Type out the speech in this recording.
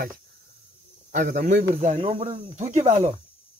Aga ta mui bur zai, no bur thuki balo.